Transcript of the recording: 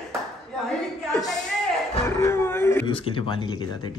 अभी उसके लिए पानी लेके जाते हैं।